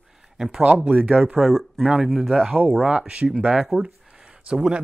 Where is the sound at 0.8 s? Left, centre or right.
Right.